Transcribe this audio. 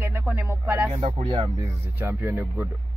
Agendeko ne mu Palaso. Agenda kulya mbizzi, Champion Gudo.